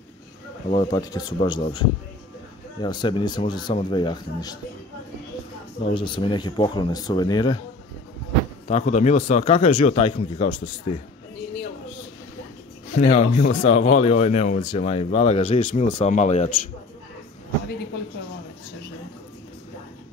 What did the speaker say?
Ali ove patike su baš dobre. Ja sebi nisam uzeo samo dve jakne, ništa. Da, uzeo sam i neke poklone, suvenire. Tako da, Milosava, kakav je život tajkunki kao što si ti? Nije loš. Ne, Milosava voli ovo je nemoguće, maj. Vala ga živiš, Milosava malo jače. A vidi koliko je ovo veće život.